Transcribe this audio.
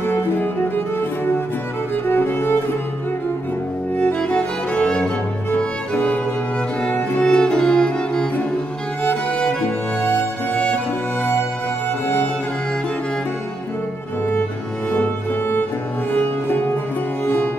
(no speech)